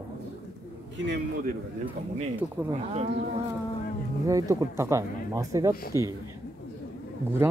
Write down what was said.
記念モデルが出るかもね。意外とこれ高いな。マセラティグラ